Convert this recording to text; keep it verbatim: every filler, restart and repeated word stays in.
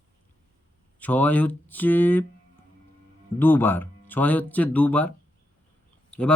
ছয় হচ্ছে দুবার, ছয় হচ্ছে দুবার। এবার।